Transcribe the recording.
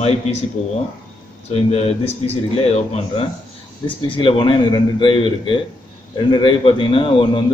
My PC போவோம். So இந்த this PC இருக்குல்ல, இதை ஓப்பன் பண்ணுறேன். திஸ் பிசியில் போனால் எனக்கு ரெண்டு டிரைவ் இருக்குது. ரெண்டு டிரைவ் பார்த்தீங்கன்னா ஒன்று வந்து